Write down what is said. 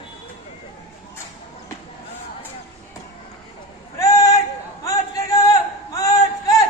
मार्च करेगा, मार्च कर।